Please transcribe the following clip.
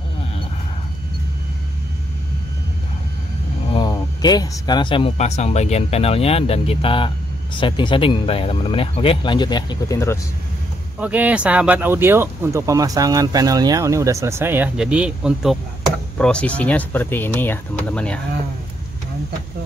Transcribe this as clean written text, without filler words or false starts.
Oke, sekarang saya mau pasang bagian panelnya dan kita setting-setting ya teman-teman ya. Oke, lanjut ya, ikutin terus. Oke sahabat audio, untuk pemasangan panelnya ini udah selesai ya. Jadi untuk posisinya seperti ini ya teman-teman ya.